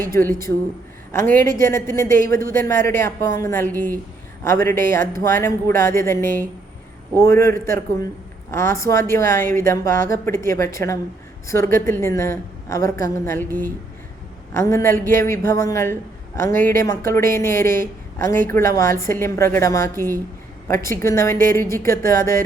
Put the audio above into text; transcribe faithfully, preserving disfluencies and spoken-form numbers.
ജ്വലിച്ചു. അങ്ങയുടെ ജനത്തിന് ദൈവദൂതന്മാരുടെ അപ്പം അങ്ങ് നൽകി. അവരുടെ അധ്വാനം കൂടാതെ തന്നെ ഓരോരുത്തർക്കും ആസ്വാദ്യമായ വിധം പാകപ്പെടുത്തിയ ഭക്ഷണം സ്വർഗത്തിൽ നിന്ന് അവർക്കങ്ങ് നൽകി. അങ്ങ് നൽകിയ വിഭവങ്ങൾ അങ്ങയുടെ മക്കളുടെ നേരെ അങ്ങയ്ക്കുള്ള വാത്സല്യം പ്രകടമാക്കി. ഭക്ഷിക്കുന്നവന്റെ രുചിക്കൊത്ത് അത്.